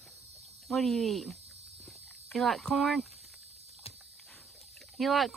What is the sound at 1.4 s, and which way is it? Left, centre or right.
Cricket, right.